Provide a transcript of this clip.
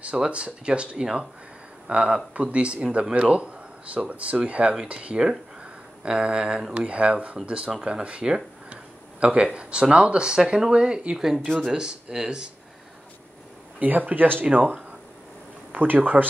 So let's just put this in the middle. So let's say we have it here, and we have this one kind of here. Okay, so now the second way you can do this is you have to just put your cursor.